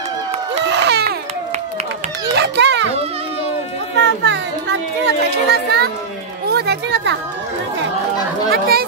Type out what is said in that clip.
예! 이겼다! 오빠, 다 찍었어, 잘 찍었어? 오, 잘 찍었다. 그렇지. 하트.